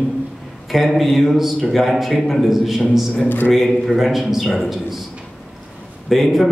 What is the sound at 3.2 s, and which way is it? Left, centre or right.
Speech, left.